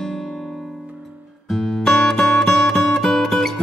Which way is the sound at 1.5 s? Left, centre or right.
Centre.